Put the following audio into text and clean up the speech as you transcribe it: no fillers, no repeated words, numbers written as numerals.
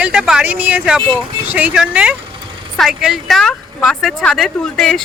সাইকেলটা বাড়ি নিয়ে যাব, সেই জন্যে সাইকেলটা বাসের ছাদে তুলতে।